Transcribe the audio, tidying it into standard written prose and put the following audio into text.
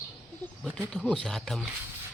બતાય તો શું છે હાથમાં?